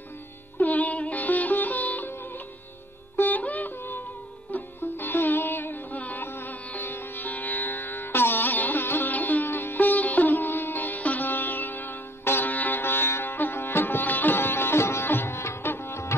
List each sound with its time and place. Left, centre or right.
0.6 s sitar: left
3.2 s music: left
15.0 s sitar: left